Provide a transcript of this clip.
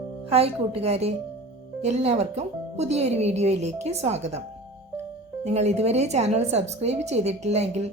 Hi കൂട്ടുകാരെ, എല്ലാവർക്കും പുതിയൊരു വീഡിയോയിലേക്ക് സ്വാഗതം. നിങ്ങൾ ഇതുവരെ ചാനൽ സബ്സ്ക്രൈബ് ചെയ്തിട്ടില്ലെങ്കിൽ